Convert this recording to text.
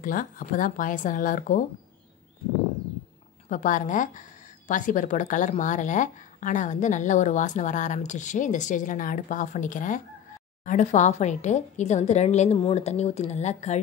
அப்போ தான் பாயசம் நல்லாயிருக்கும். இப்போ பாருங்கள், பாசிப்பருப்போட கலர் மாறலை, ஆனால் வந்து நல்ல ஒரு வாசனை வர ஆரம்பிச்சிருச்சு. இந்த ஸ்டேஜில் நான் அடுப்பு ஆஃப் பண்ணிக்கிறேன். அடுப்பு ஆஃப் பண்ணிவிட்டு இதை வந்து 2லேருந்து 3 தண்ணி ஊற்றி நல்லா கழுவி.